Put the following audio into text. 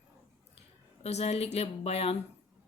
Özellikle bayan.